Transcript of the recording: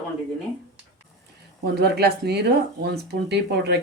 ತೊಗೊಂಡಿದ್ದೀನಿ. 1.5 ಗ್ಲಾಸ್ ನೀರು, 1 spoon tea powder.